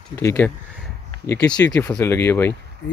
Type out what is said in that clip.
ठीक है। ये किस चीज़ की फसल लगी है भाई?